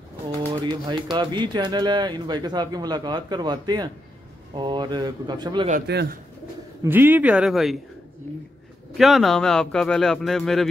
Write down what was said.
और ये भाई का भी चैनल है, इन भाई के साथ की मुलाकात करवाते हैं और कोई गपशप लगाते हैं। जी प्यारे भाई, क्या नाम है आपका? पहले अपने मेरे।